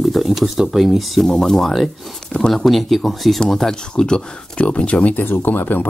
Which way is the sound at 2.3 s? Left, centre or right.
Centre.